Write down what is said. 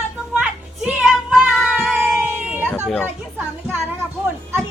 จังหวัดเชียงใหม่ และตอนเวลา 23นาฬิกานะคะคุณอดี